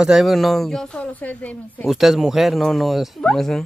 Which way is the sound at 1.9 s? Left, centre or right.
Centre.